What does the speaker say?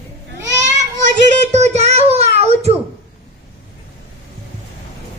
લે મોજડી, તું જા, હું આવું છું.